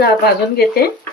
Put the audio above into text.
भाजून घेते.